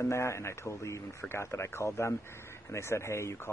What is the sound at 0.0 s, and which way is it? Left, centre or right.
A man's voice, left.